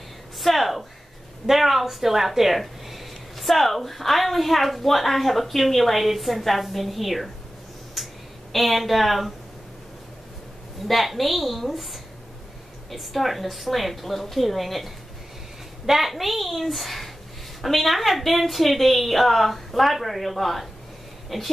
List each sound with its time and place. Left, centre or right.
0.4 s a sound: centre
1.4 s speech: centre
8.0 s a sound: centre
8.5 s speech: centre
10.9 s speech: centre
15.9 s speech: centre